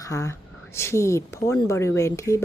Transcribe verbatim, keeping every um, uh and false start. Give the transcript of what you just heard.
คะ ฉีดพ่นบริเวณที่